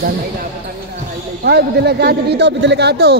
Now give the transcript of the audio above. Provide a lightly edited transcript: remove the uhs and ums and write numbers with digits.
Ay, delikado dito, delikado.